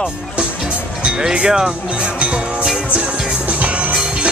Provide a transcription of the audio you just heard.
There you go.